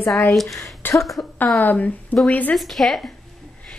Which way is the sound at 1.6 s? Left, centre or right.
Left.